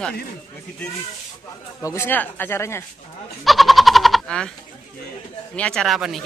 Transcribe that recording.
Bagus nggak acaranya? Ah, ini acara apa nih?